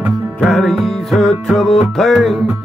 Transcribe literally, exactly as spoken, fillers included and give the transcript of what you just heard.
trying to ease her troubled pain.